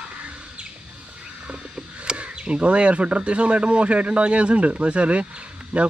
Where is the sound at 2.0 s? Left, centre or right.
Right.